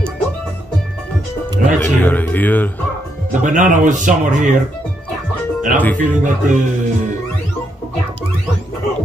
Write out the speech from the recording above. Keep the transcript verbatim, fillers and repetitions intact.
Right here. Here. The banana was somewhere here. And I have a feeling that the...